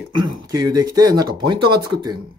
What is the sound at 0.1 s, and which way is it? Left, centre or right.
Speech, centre.